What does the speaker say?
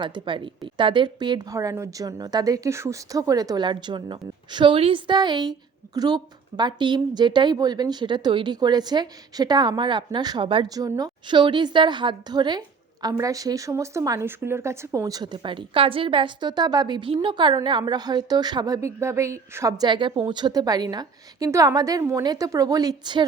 পারি তাদের পেট ভরানোর জন্য, তাদেরকে সুস্থ করে তোলার জন্য। সৌরিশদা এই গ্রুপ বা টিম যেটাই বলবেন সেটা তৈরি করেছে, সেটা আমার আপনার সবার জন্য। সৌরিশদার হাত ধরে আমরা সেই সমস্ত মানুষগুলোর কাছে পৌঁছতে পারি। কাজের ব্যস্ততা বা বিভিন্ন কারণে আমরা হয়তো স্বাভাবিকভাবেই সব জায়গায় পৌঁছতে পারি না, কিন্তু আমাদের মনে তো প্রবল ইচ্ছে।